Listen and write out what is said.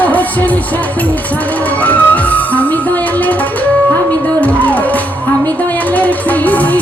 হোসেন শাহ তুমি ছাড়া। আমি দয়ালের, আমি দরদি, আমি দয়ালের।